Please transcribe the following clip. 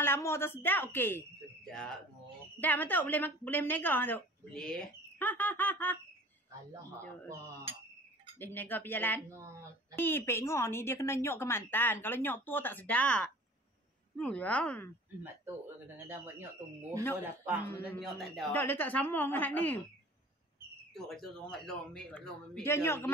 Lama tu sedap, okey. Sedap ngo. Dah Mak Tok boleh meniaga Mak Tok. Boleh. Kalah apa? Boleh meniaga pergi jalan. Ni pek ngo ni dia kena nyok Kemantan. Kalau nyok tua tak sedap. Ya. Mak Tok kadang-kadang buat nyok tumbuh, nyok lapang, nyok tak ada. Tak, dia tak sama dengan hak ni. Tu kata orang Mak Long ambil, Mak Long ambil. Dia nyok.